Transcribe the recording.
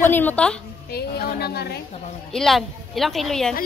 Kunin mo to? Eh, na nga rin. Ilan? Ilang kilo yan?